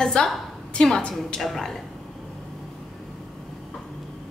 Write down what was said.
ከዛ ቲማቲም እንጨምራለን።